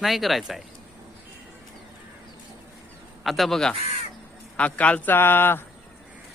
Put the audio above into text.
नाही करायचा आहे. आता बघा, हा कालचा.